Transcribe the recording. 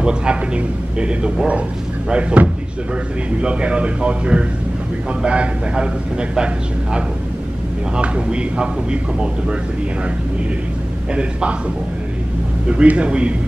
What's happening in the world, right? So we teach diversity, we look at other cultures, we come back and say, how does this connect back to Chicago? You know, how can we promote diversity in our communities? And it's possible. The reason we